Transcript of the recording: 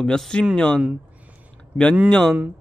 몇십 년, 몇 년.